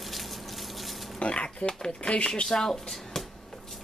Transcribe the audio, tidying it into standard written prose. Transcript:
And I cook with kosher salt.